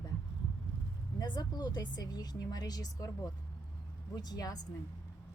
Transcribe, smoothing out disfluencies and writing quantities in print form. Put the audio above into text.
Не заплутайся в їхній мережі скорбот, будь ясним.